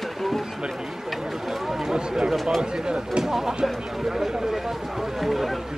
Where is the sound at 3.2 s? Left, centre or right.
Centre.